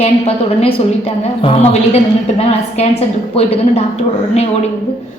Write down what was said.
Scan பார்த்து உடனே சொல்லிட்டாங்க. மாமா வெளியே தான் நின்றுட்டு இருந்தாங்க. நான் ஸ்கேன் சென்டருக்கு போயிட்டு இருந்தேன்னு டாக்டர் உடனே ஓடி வந்து.